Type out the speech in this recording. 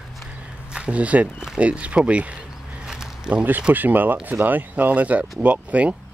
As I said, it's probably, I'm just pushing my luck today. Oh, there's that rock thing.